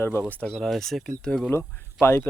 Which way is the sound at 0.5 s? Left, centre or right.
Centre.